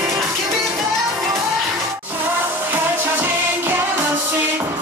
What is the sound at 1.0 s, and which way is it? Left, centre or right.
Music, right.